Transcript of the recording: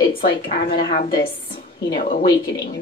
It's like I'm going to have this, you know, awakening.